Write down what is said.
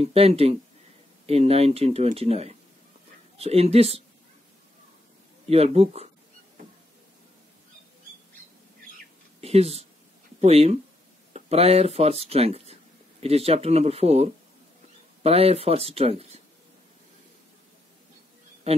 Painting in 1929. So in this your book, his poem Prayer for Strength. It is chapter number 4, Prayer for Strength. And